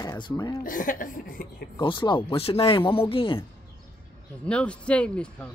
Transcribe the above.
Fast, man. Go slow. What's your name? One more again. There's no statement from.